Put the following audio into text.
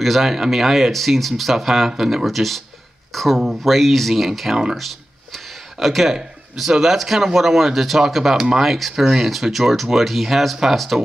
Because I mean, I had seen some stuff happen that were just crazy encounters. Okay, so that's kind of what I wanted to talk about, my experience with George Wood. He has passed away.